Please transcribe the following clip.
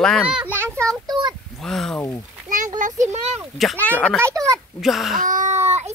ឡាន ឡានសងទួត វ៉ាវ ឡានក្លុកស៊ីម៉ង យ៉ាច្រើនណាស់ ឡានទួត យ៉ា។ អឺ។